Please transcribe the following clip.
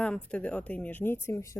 Wtedy o tej mierznicy. Myślę,